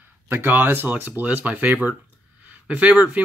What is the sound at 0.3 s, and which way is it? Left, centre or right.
Speech, right.